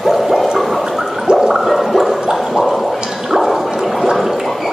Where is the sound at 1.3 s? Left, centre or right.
Centre.